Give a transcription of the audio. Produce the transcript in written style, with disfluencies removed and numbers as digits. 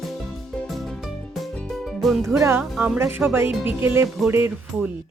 বন্ধুরা, আমরা সবাই বিকেলে ভোরের ফুল।